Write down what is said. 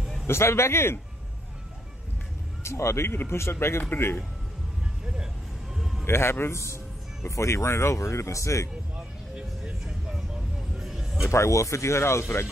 Let's slap it back in. Oh, dude, you could have pushed that back in the bit. It happens. Before he run it over, he'd have been sick. They probably want $1,500 for that.